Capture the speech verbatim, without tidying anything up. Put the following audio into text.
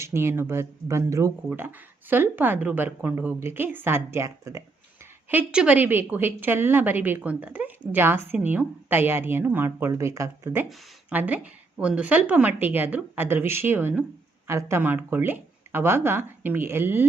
ಪ್ರಶ್ನೆಯನ್ನು ಬ ಬಂದರೂ ಕೂಡ ಸ್ವಲ್ಪ ಆದರೂ ಬರ್ಕೊಂಡು ಹೋಗಲಿಕ್ಕೆ ಸಾಧ್ಯ ಆಗ್ತದೆ. ಹೆಚ್ಚು ಬರಿಬೇಕು, ಹೆಚ್ಚೆಲ್ಲ ಬರಿಬೇಕು ಅಂತಂದರೆ ಜಾಸ್ತಿ ನೀವು ತಯಾರಿಯನ್ನು ಮಾಡಿಕೊಳ್ಬೇಕಾಗ್ತದೆ. ಆದರೆ ಒಂದು ಸ್ವಲ್ಪ ಮಟ್ಟಿಗೆ ಆದರೂ ಅದರ ವಿಷಯವನ್ನು ಅರ್ಥ ಮಾಡಿಕೊಳ್ಳಿ. ಆವಾಗ ನಿಮಗೆ ಎಲ್ಲ.